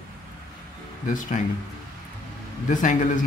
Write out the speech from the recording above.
This triangle. This angle is